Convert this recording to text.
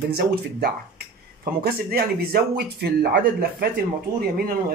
بنزود في الدعك. فمكثف دي يعني بيزود في العدد لفات الموتور يمينا.